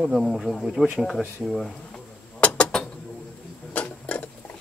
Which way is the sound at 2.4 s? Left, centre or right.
Left.